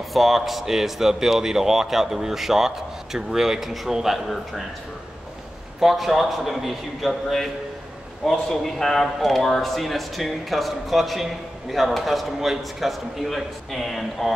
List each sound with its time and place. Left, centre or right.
0.1 s speech: centre
5.8 s speech: centre